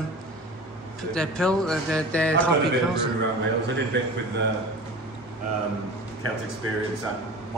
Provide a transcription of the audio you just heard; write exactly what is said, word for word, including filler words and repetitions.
Their pill, uh, their, their hoppy I've done a bit of pills. brewing around Wales. I did a bit with the um, Celtic Experience at.